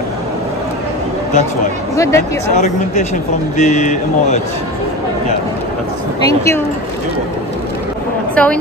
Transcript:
That's why. Good that you It's a recommendation from the MOH. Yeah, that's Thank you. You're welcome. So,